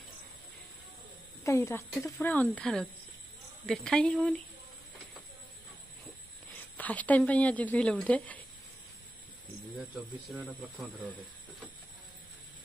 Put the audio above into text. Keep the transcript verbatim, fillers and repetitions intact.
କାଇଁ ରାତି ତ ପୁରା ଅନ୍ଧାର ଅଛି, ଦେଖା ହିଁ ହଉନି। ଫାର୍ଷ୍ଟ ଟାଇମ୍ ପାଇଁ ଆଜି ଧୋଇଲେ ବୋଧେ। ଦୁଇ ହଜାର ଚବିଶରେ ଏଇଟା ପ୍ରଥମ ଥର ବୋଧେ।